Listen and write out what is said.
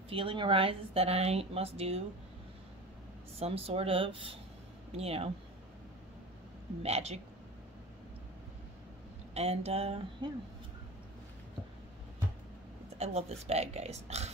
Feeling arises that I must do some sort of, you know, magic. And yeah, I love this bag, guys.